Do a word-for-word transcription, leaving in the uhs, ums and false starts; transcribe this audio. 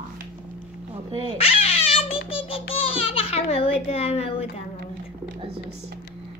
Okay. آه، دي دي دي دي. أنا هموته هموته هموته. بس بس.